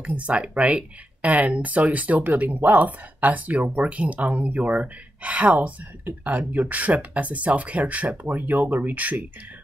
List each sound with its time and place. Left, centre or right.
0.0 s speech: right